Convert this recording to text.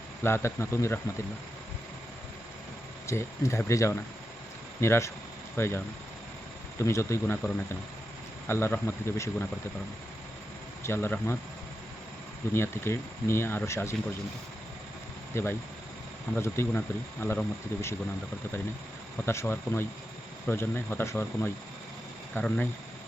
লা তাকনাতু মির রাহমাতিল্লাহ, যে ঘাবড়ে যাও না, নিরাশ হয়ে যাও না, তুমি যতই গুনাহ করো না কেন আল্লাহর রহমত থেকে বেশি গুনাহ করতে পারো না। যে আল্লাহর রহমত দুনিয়া থেকে নিয়ে আরশ আজিম পর্যন্ত। তে ভাই, আমরা যতই গুনাহ করি আল্লাহর রহমত থেকে বেশি গুনাহ আমরা করতে পারি না। হতাশ হওয়ার কোনোই প্রয়োজন নেই, হতাশ হওয়ার কোনোই কারণ নেই।